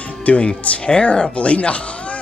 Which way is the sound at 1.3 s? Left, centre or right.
Left.